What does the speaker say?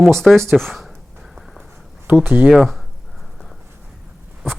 З тестів тут є.